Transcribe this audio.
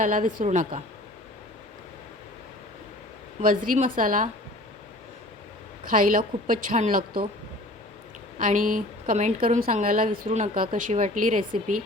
विसरू नका. वजरी मसाला खायला खूपच छान लागतो आणि कमेंट करून सांगायला विसरू नका कशी वाटली रेसिपी.